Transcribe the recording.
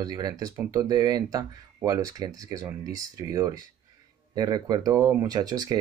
Los diferentes puntos de venta o a los clientes que son distribuidores. Les recuerdo, muchachos, que